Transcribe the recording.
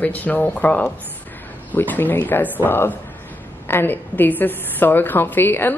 Original crops, which we know you guys love. And these are so comfy. And